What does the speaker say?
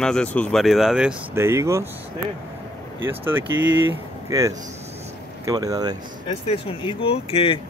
Una de sus variedades de higos. Sí. ¿Y esta de aquí qué es? ¿Qué variedad es? Este es un higo que